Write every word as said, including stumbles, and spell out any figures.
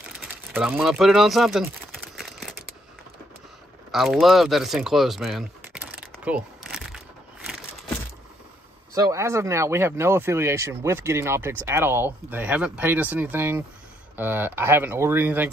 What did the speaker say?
But I'm gonna put it on something. I love that it's enclosed, man. Cool. So as of now, we have no affiliation with Getting Optics at all. They haven't paid us anything. Uh, I haven't ordered anything.